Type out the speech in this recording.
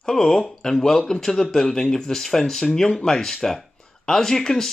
Hello and welcome to the building of the Svensson Jungmeister. As you can